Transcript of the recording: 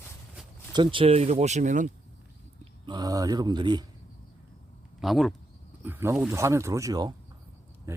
전체 이렇게 보시면은 여러분들이 나무를 화면 들어오죠. 예,